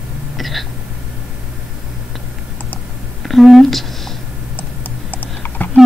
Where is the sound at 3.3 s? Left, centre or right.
Centre.